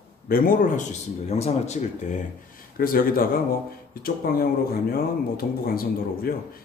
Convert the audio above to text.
메모를 할 수 있습니다. 영상을 찍을 때. 그래서 여기다가 뭐 이쪽 방향으로 가면 뭐 동부간선도로고요.